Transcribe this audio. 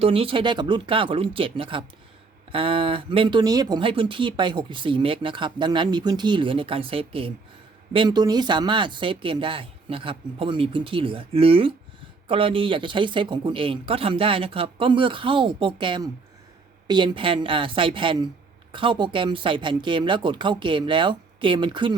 ตัวนี้ใช้ได้กับรุ่น 9 กับรุ่น 7 นะครับ เมมตัวนี้ผมให้พื้นที่ไป 64 เมกนะครับ ดังนั้นมีพื้นที่เหลือในการเซฟเกม เมมตัวนี้สามารถเซฟเกมได้นะครับ เพราะมันมีพื้นที่เหลือ หรือกรณีอยากจะใช้เซฟของคุณเองก็ทำได้นะครับ ก็เมื่อเข้าโปรแกรม เปลี่ยนแผ่นใส่แผ่นเข้าโปรแกรมใส่แผ่นเกมแล้วกดเข้าเกมแล้วเกมมันขึ้น